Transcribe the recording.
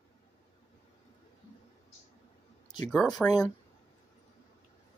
It's your girlfriend.